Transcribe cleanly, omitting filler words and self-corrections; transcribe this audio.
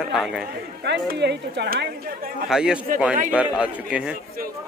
आ गए हैं, highest point पर आ चुके हैं।